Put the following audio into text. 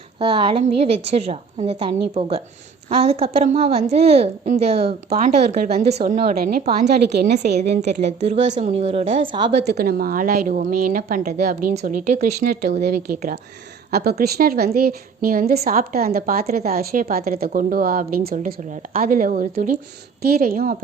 அலம்பியும் வச்சிடுறா அந்த தண்ணி போக. அதுக்கப்புறமா வந்து இந்த பாண்டவர்கள் வந்து சொன்ன உடனே பாஞ்சாலிக்கு என்ன செய்யுதுன்னு தெரியல. துர்வாச முனிவரோட சாபத்துக்கு நம்ம ஆளாயிடுவோமே, என்ன பண்ணுறது அப்படின்னு சொல்லிட்டு கிருஷ்ணர்கிட்ட உதவி கேட்குறா. அப்போ கிருஷ்ணர் வந்து நீ வந்து சாப்பிட்ட அந்த பாத்திரத்தை, அக்ஷய பாத்திரத்தை கொண்டு வா அப்படின்னு சொல்லிட்டு சொல்கிறார். அதில் ஒரு துளி கீரையும்.